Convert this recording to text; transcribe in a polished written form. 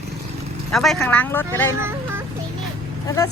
เอาไว้ข้างหลังรถก็ได้เนาะ แล้วก็